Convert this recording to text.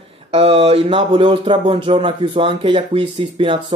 Il Napoli oltre a Buongiorno ha chiuso anche gli acquisti Spinazzola.